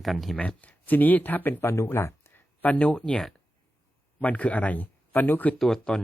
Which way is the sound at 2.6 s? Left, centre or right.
Left.